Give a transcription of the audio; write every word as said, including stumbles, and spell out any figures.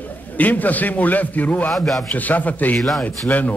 אם תשימו לב, תראו אגב שסף התהילה אצלנו.